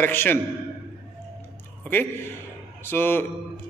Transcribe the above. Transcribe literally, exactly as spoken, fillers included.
Direction. Okay, so.